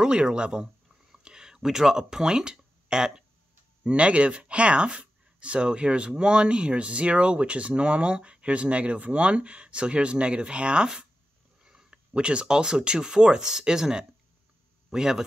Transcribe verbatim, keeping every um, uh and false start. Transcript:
Earlier level. We draw a point at negative half. So here's one, here's zero, which is normal. Here's negative one. So here's negative half, which is also two fourths, isn't it? We have a